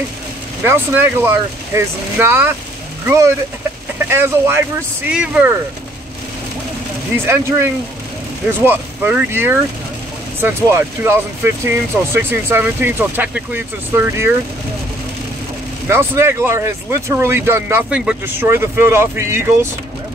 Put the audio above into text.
Nelson Agholor is not good as a wide receiver. He's entering his, what, third year? Since what, 2015, so 16, 17, so technically it's his third year. Nelson Agholor has literally done nothing but destroy the Philadelphia Eagles.